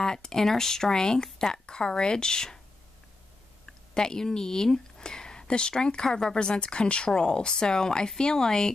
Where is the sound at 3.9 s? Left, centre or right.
Centre.